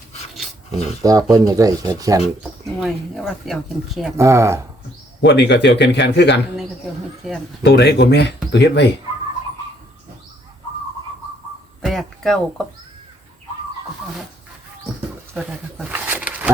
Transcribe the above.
แต่เพิ่นอยากได้แขน โอ้ยว่าสิเอาแข็ง ๆ งวดนี้ก็เจียวแคนๆคือกัน อันนี้ก็เจียวให้แข็ง ตัวไหนก็แม่ตัวเฮ็ดไว้ 89ก็ตัวใดก็